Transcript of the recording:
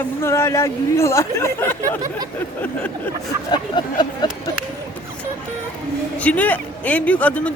Bunlar hala gülüyorlar. Şimdi en büyük adımı.